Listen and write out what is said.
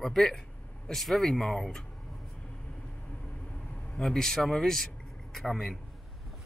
A bit. It's very mild. Maybe summer is coming.